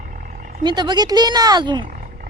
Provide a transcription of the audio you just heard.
मी तर बघितली ना अजून.